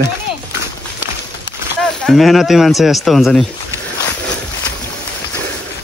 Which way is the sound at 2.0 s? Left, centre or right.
Centre.